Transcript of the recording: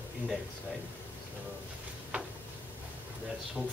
Index, right? So that's hopefully.